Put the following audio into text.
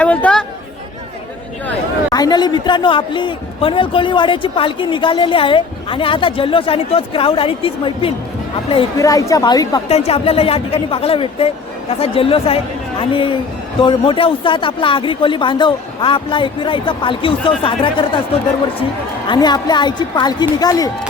काय बोलता? फायनली मित्रांनो, आपली पनवेल कोळीवाड्याची पालखी निघालेली आहे आणि आता जल्लोष आणि तोच क्राऊड आणि तीच मैफिल आपल्या एकविरा आईच्या भाविक भक्तांची आपल्याला या ठिकाणी बघायला भेटते. कसा जल्लोष आहे आणि तो मोठ्या उत्साहात आपला आगरी कोळी बांधव हा आपला एकविरा आईचा पालखी उत्सव साजरा करत असतो दरवर्षी. आणि आपल्या आईची पालखी निघाली.